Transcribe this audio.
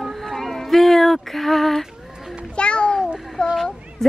Wilka. Ciałko.